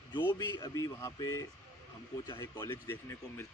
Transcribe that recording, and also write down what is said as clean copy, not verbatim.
जो भी अभी वहाँ पे हमको चाहे कॉलेज देखने को मिलता।